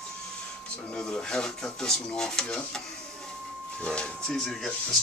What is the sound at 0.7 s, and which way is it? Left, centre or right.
Speech, centre.